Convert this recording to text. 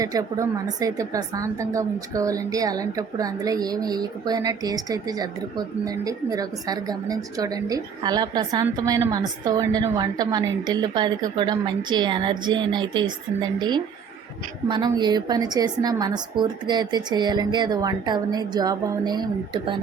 చేసేటప్పుడు మనసు అయితే ప్రశాంతంగా ఉంచుకోవాలండి. అలాంటప్పుడు అందులో ఏమి వేయకపోయినా టేస్ట్ అయితే అదిరిపోతుందండి. మీరు ఒకసారి గమనించి చూడండి. అలా ప్రశాంతమైన మనసుతో వండిన వంట మన ఇంటిల్లిపాదికి కూడా మంచి ఎనర్జీని అయితే ఇస్తుందండి. మనం ఏ పని చేసినా మనస్ఫూర్తిగా అయితే చేయాలండి. అది వంట అవని, జాబ్ అవని, ఇంటి పని.